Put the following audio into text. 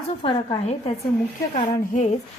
जो फरक आहे त्याचे मुख्य कारण हेच.